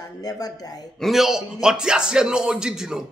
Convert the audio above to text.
Never die. Nea ɔte aseɛ na ɔgye di no.